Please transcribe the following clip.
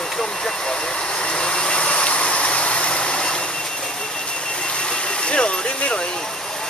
这个你落。